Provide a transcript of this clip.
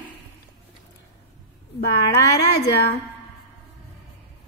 બાળા રાજા.